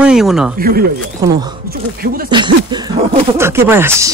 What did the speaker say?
園ような、この竹林。